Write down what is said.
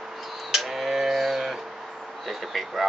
And take the paper out.